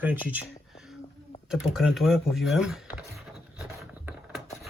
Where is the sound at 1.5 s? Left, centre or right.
Centre.